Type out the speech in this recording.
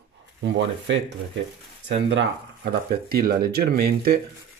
un buon effetto, perché se andrà ad appiattirla leggermente.